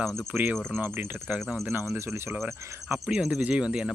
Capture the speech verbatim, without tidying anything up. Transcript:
வந்து புரிய வரணும் அப்படின்றதுக்காக தான் வந்து நான் வந்து சொல்லி சொல்ல வரேன். அப்படி வந்து விஜய் வந்து என்ன.